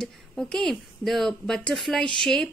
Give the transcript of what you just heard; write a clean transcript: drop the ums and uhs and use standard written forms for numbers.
Okay, the butterfly shape.